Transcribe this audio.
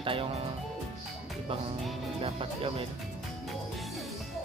Tayong ibang dapat gawin.